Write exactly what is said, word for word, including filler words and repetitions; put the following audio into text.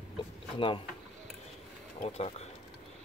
К нам. Вот так.